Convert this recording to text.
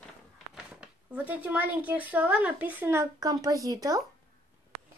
Вот эти маленькие слова написано композитор.